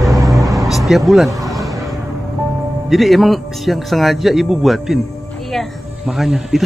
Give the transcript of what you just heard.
Setiap bulan. Jadi emang siang sengaja ibu buatin? Iya. Makanya itu.